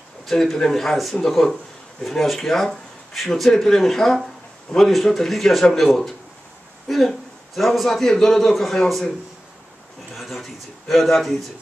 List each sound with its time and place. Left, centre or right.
0.2 s a man's voice: centre
10.1 s a man's voice: centre